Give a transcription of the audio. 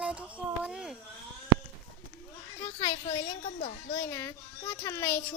เลยทุกคน ถ้าใครเคยเล่นก็บอกด้วยนะ ว่าทำไมชุด